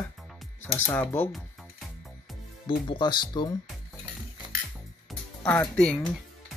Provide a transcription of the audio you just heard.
Sasabog. Bubukas tong ating